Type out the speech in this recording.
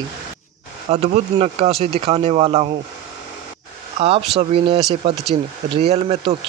अद्भुत नक्काशी दिखाने वाला हूँ। आप सभी ने ऐसे पद चिन्ह रियल में तो।